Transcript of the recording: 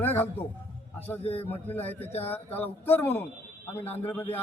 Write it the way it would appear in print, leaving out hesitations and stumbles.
घालतो असं जे म्हटलेलं आहे, त्याला उत्तर म्हणून आम्ही नांदेडमध्ये.